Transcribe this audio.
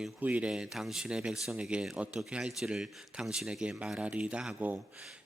후일에 당신의 백성에게 어떻게 할지를 당신에게 말하리이다 하고.